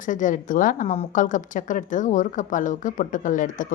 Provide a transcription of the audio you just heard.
Mixer jar எடுத்துக்கலாம். நம்ம 3/4 cup சர்க்கரை எடுத்ததுக்கு 1 கப் அளவுக்கு பொட்டுக்கடலை எடுத்துக்கலாம்.